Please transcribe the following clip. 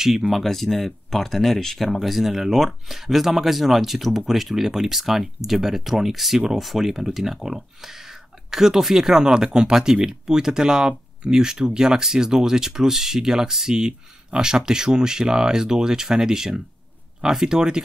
Și magazine partenere și chiar magazinele lor. Vezi la magazinul ăla din centrul Bucureștiului de pe Lipscani, GB Electronic, sigur o folie pentru tine acolo. Cât o fi ecranul ăla de compatibil? Uită-te la, eu știu, Galaxy S20 Plus și Galaxy A71 și la S20 Fan Edition. Ar fi teoretic.